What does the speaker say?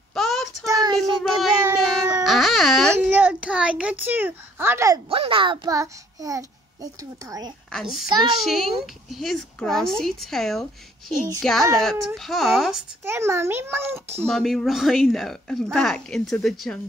Bath time, little rhino. And little tiger too. I don't want that bath, little tiger. And swishing his grassy tail, he galloped past the mummy monkey, Mummy Rhino, and back into the jungle.